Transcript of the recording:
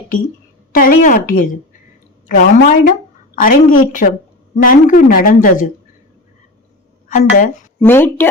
தலையாட்டியது. ராமாயணம் அரங்கேற்றம் நன்கு நடந்தது. அந்த மேட்டு.